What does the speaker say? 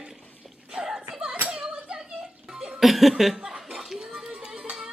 그러지 마세요, 원장님. 기운을 내세요.